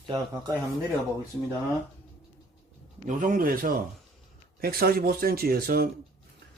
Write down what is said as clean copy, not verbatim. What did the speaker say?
자, 가까이 한번 내려가 보겠습니다. 요 정도에서 145cm에서.